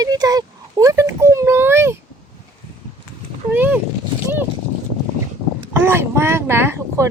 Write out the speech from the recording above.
ดีใจ อุ้ยเป็นกลุ่มเลย นี่ นี่ อร่อยมากนะทุกคน